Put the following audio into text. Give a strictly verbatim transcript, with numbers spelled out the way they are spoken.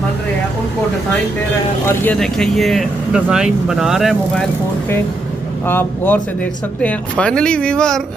बन रहे हैं, उनको डिज़ाइन दे रहा है। और ये देखें, ये डिज़ाइन बना रहा है मोबाइल फ़ोन पे, आप गौर से देख सकते हैं। Finally viewer.